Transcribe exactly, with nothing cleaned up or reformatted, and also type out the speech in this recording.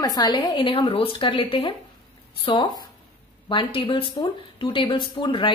मसाले हैं, इन्हें हम रोस्ट कर लेते हैं। सौंफ one tablespoon, two tablespoon.